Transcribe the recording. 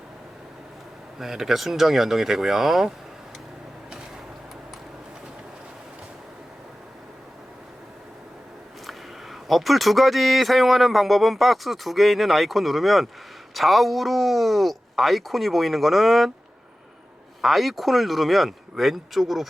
네, 이렇게 순정이 연동이 되고요. 어플 두 가지 사용하는 방법은 박스 두 개 있는 아이콘 누르면 좌우로 아이콘이 보이는 거는 아이콘을 누르면 왼쪽으로.